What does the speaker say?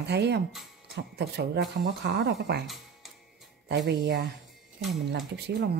Thấy không? Thật sự ra không có khó đâu các bạn. Tại vì cái này mình làm chút xíu lông.